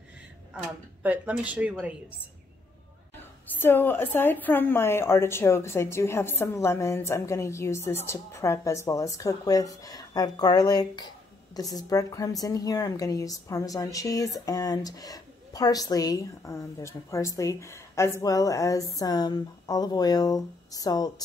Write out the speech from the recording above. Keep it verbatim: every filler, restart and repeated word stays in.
Um, but let me show you what I use. So aside from my artichokes, I do have some lemons. I'm gonna use this to prep as well as cook with. I have garlic. This is breadcrumbs in here. I'm gonna use Parmesan cheese and parsley. Um, there's my parsley, as well as some olive oil, salt,